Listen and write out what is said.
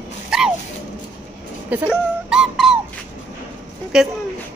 कसं कसं?